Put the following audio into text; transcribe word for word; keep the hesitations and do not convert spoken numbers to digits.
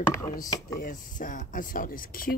Purchased this. Uh, I saw this cute.